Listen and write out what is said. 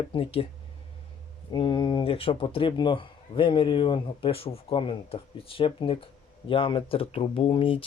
Підшипники. Якщо потрібно, вимірюю, напишу в коментах. Підшипник, діаметр, трубу, мідь.